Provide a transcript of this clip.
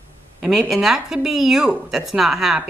And that could be you that's not happy.